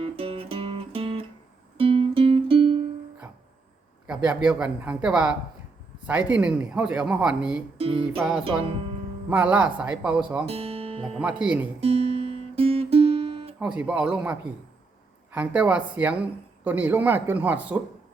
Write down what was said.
ครับ กับแบบเดียวกันหางแต่ว่า สายที่หนึ่งนี่เฮาจะเอามาฮอดนี้มีฟาซอนมาล่าสายเป่าสองแล้วก็มาที่นี่ เฮาสิบ่เอาลงมาพี่ หางแต่ว่าเสียงตัวนี้ลงมาจนฮอดสุด